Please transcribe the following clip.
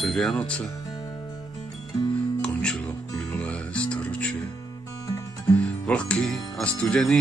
Vianoce, končilo minulé storočie. Vlhký a studený.